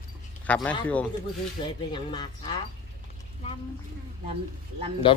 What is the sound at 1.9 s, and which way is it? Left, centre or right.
Speech, centre.